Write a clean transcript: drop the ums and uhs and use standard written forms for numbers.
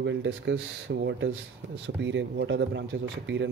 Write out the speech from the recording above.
We'll discuss what is superior, what are the branches of superior.